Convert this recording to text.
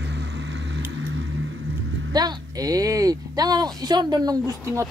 Ndang, ison do nang boosting on.